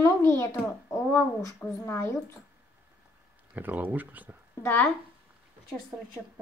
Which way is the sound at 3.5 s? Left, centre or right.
Right.